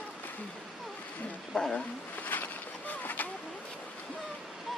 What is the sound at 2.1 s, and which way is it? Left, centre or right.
Boat, left.